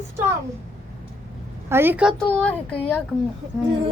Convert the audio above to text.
Там. А яка то логіка, як?